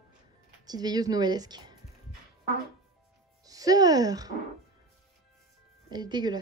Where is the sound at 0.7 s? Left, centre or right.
Centre.